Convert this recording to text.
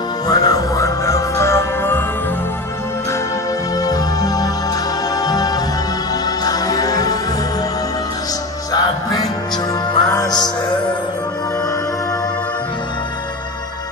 What a wonderful world. Yes, I think to myself.